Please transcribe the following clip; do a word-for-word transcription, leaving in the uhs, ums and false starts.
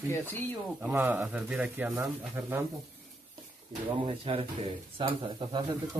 Quesillo. Vamos a servir aquí a, Nan, a Fernando. Y le vamos a echar este salsa. Esta salsa es de